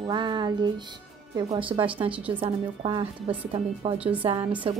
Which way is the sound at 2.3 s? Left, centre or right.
Centre.